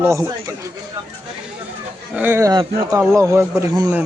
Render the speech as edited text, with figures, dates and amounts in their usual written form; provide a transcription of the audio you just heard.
আল্লাহু আকবার। আপনারা তো আল্লাহু আকবারই শুনলেন।